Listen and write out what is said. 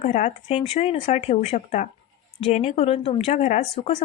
घरात फेंगशुईनुसार ठेवू शकता, जेणेकरून तुमच्या घरात सुख.